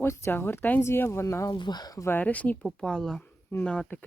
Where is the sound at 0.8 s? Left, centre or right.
Left.